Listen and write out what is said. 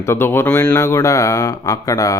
ఎంత దూరం వెళ్ళినా కూడా అక్కడ.